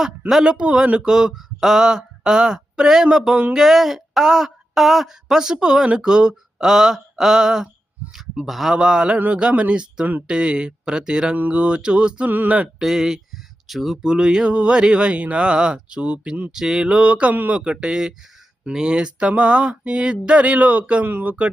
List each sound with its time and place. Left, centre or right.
0.4 s speech: centre
8.7 s speech: centre
9.1 s speech: right
10.2 s speech: centre
11.3 s speech: right
12.3 s speech: right
12.8 s speech: centre; by 17.3 s right
17.3 s speech: right
17.6 s speech: centre
21.0 s speech: right